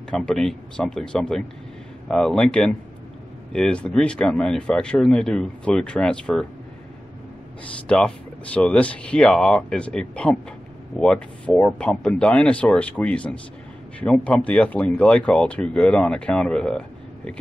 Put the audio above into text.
Company something something. Lincoln is the grease gun manufacturer, and they do fluid transfer stuff. So this here is a pump. What for pumping dinosaur squeezins? If you don't pump the ethylene glycol too good on account of it, it